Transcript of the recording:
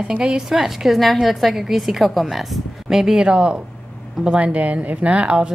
I think I used too much because now he looks like a greasy cocoa mess. Maybe it'll blend in. If not, I'll just